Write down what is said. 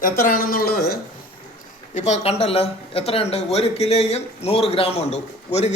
എത്രയാണെന്നുള്ളത് ഇപ്പോൾ കണ്ടല്ലോ. എത്രയുണ്ട്? 1 കിലോയും 100 ഗ്രാമുണ്ട്. 1.